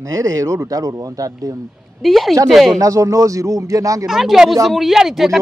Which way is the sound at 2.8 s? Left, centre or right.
Right.